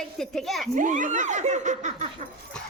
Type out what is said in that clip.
Thek e.